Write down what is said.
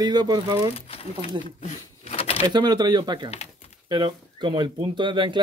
Por favor. Esto me lo traído para acá. Pero como el punto de anclaje.